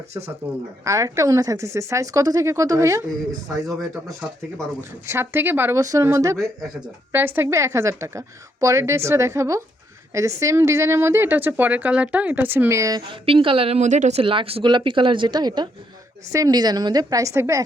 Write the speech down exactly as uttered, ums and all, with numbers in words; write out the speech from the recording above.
থাকছে সাথে ওড়না। আর একটা উনা থাকতেছে। সাইজ কত থেকে কত ভাইয়া? সাইজ হবে এটা আপনার সাত থেকে বারো বছর। সাত থেকে বারো বছরের মধ্যে। এক হাজার। প্রাইস থাকবে এক হাজার টাকা। পরের ড্রেসটা দেখাবো, এই যে সেম ডিজাইনের মধ্যে, এটা হচ্ছে পরের কালারটা, এটা হচ্ছে পিঙ্ক কালারের মধ্যে, এটা হচ্ছে লাক্স গোলাপি কালার যেটা, এটা সেম ডিজাইনের মধ্যে, প্রাইস থাকবে।